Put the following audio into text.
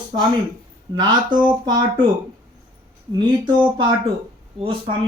స్వామి, నాతో పాటు మీతో పాటు ఓ స్వామి.